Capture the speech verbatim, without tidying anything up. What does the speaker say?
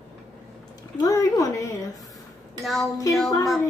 What are you gonna have? No, no, my.